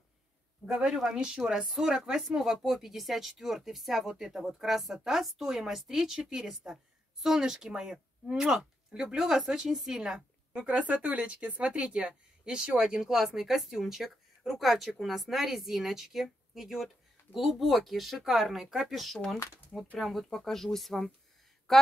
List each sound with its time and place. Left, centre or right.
0.7 s a woman's voice: centre